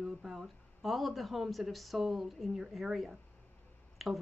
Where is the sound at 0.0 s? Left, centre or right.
Centre.